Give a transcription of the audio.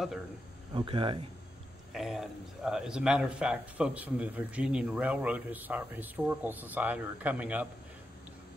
Southern. Okay. And as a matter of fact, folks from the Virginian Railroad Historical Society are coming up.